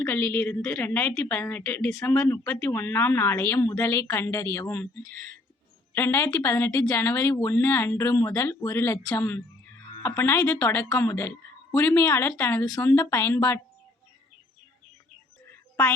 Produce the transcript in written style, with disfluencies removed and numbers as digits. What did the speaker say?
களிலிருந்து 2018 டிசம்பர் 31ஆம் நாளைய முதலை கண்டறியவும். 2018 ஜனவரி 1 அன்று முதல் 1 லட்சம். அப்படின்னா இது தொடக்க முதல். உரிமையாளர் தனது சொந்த பயன்பாட்டு.